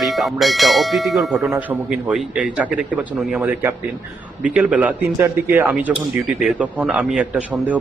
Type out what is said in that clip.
আমরা একটা অপ্রীতিকর ঘটনার সম্মুখীন হই। এই যাকে দেখতে পাচ্ছেন উনি আমাদের ক্যাপ্টেন। বিকেলবেলা 3টার দিকে আমি যখন ডিউটিতে, তখন আমি একটা সন্দেহ।